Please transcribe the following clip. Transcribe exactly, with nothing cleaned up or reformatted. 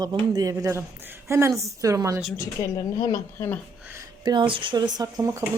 Diyebilirim. Hemen ısıtıyorum anneciğim. Çek ellerini hemen hemen. Birazcık şöyle saklama kabına.